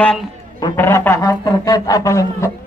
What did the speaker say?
Beberapa hal terkait apa yang.